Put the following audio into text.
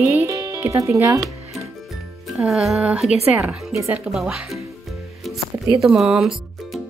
Kita tinggal geser ke bawah. Seperti itu, Moms.